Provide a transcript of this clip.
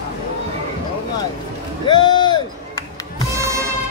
Oo nga eh. Yay!